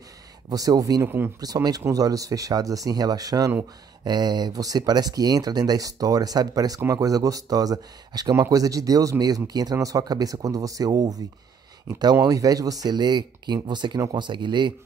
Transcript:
Você ouvindo, principalmente com os olhos fechados, assim, relaxando, você parece que entra dentro da história, sabe? Parece que é uma coisa gostosa. Acho que é uma coisa de Deus mesmo, que entra na sua cabeça quando você ouve. Então, ao invés de você ler, você que não consegue ler,